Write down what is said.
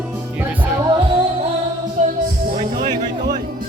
Patawad ang Kaway, kaway, kaway, kaway.